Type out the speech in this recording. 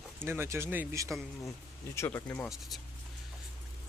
Не натяжний, більш там, ну, нічого так не маститься.